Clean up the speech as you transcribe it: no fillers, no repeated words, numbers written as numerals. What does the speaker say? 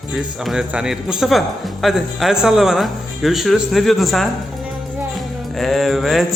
Biz ameliyathaneye girdik. Mustafa, hadi el salla bana. Görüşürüz. Ne diyordun sen? Evet.